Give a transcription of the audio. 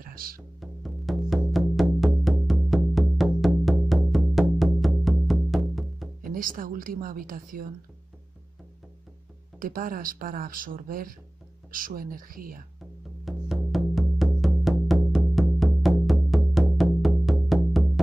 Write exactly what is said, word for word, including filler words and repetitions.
En esta última habitación te paras para absorber su energía.